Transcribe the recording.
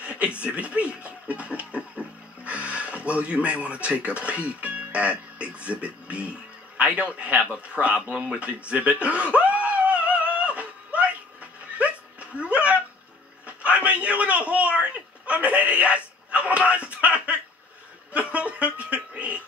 Exhibit B. Well, you may want to take a peek at Exhibit B. I don't have a problem with Exhibit... Oh! Mike! I'm a unicorn! I'm hideous! I'm a monster! Don't look at me.